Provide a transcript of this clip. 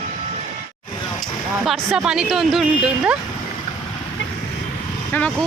ಬರ್ಸ ಪನಿತೊಂದುಂಟು. ನಮಕ್.